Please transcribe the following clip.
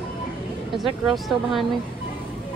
Is that girl still behind me?